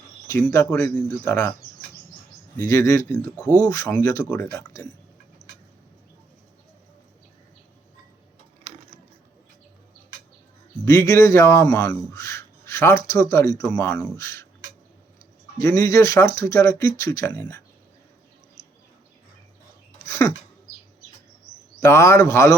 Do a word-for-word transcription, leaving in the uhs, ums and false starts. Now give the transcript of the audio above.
চিন্তা করে কিন্তু তারা নিজেদের কিন্তু খুব সংযত করে রাখতেন। বিগড়ে যাওয়া মানুষ, স্বার্থতাড়িত মানুষ, যে নিজের স্বার্থ ছাড়া কিচ্ছু জানে না, তার ভালো।